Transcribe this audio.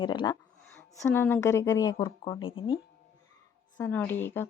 ಇರಲ್ಲ. ಸೊ ನಾನು ಗರಿ ಗರಿಯಾಗಿ ಹುರ್ಕೊಂಡಿದ್ದೀನಿ. ಸೊ ನೋಡಿ, ಈಗ.